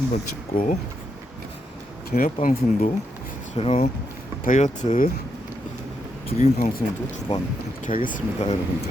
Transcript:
한번 찍고 저녁 방송도, 저녁 다이어트 조깅 방송도 두 번 이렇게 하겠습니다, 여러분들.